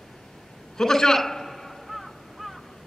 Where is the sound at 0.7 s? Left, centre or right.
Centre.